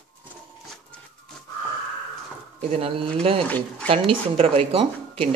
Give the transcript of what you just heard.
இது நல்லா இது தண்ணி சுண்டுற வரைக்கும் கிண்ட.